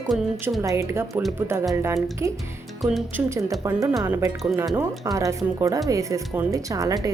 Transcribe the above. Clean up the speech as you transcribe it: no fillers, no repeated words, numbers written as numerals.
కొంచెం లైట్గా పులుపు తగలడానికి కొంచెం చింతపండు నానబెట్టుకున్నాను, ఆ రసం కూడా వేసేసుకోండి, చాలా.